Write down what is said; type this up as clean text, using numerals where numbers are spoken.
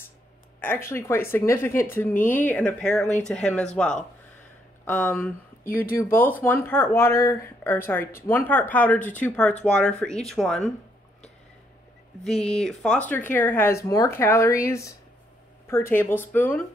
Actually quite significant to me and apparently to him as well. You do both 1 part water, or sorry, 1 part powder to 2 parts water for each one. The Fostercare has more calories per tablespoon.